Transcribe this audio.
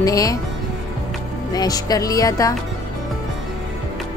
ने मैश कर लिया था।